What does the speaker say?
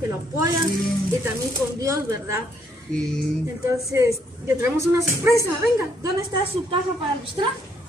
Que lo apoyan y también con Dios, ¿verdad? Sí. Entonces, le traemos una sorpresa. Venga, ¿dónde está su caja para lustrar?